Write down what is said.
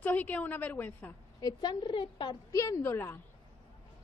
Esto sí que es una vergüenza. Están repartiéndola.